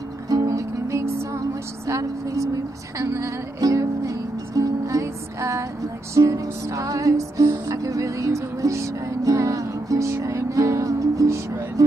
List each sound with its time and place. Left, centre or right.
0.3 s music: right
1.9 s speech: right
6.1 s music: right